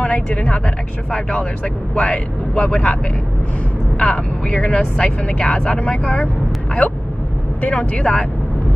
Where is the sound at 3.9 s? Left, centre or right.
Left.